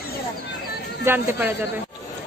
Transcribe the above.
জানতে পারা যাবে।